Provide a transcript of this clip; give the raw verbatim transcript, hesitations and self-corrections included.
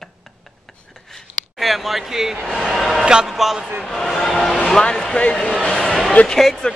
Hey, I'm Marquee, Cosmopolitan. Line is crazy. Your cakes are